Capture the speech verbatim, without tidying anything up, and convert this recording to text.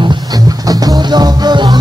A good old.